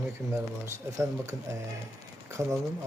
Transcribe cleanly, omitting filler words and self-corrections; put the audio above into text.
Aleyküm, merhabalar. Efendim bakın kanalın